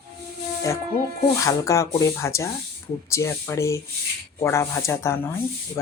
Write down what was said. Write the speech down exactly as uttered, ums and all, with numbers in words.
দেখো, খুব হালকা করে ভাজা, খুব যে একবারে কড়া ভাজা তা নয়। এবার।